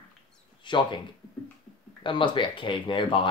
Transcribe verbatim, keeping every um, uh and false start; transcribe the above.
Shocking. There must be a cave nearby.